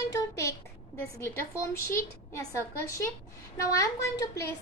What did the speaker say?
Going to take this glitter foam sheet in a circle shape. Now I am going to place